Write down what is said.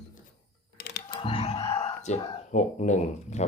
761ครับ